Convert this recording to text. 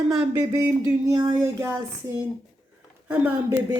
Hemen bebeğim dünyaya gelsin. Hemen bebeğim.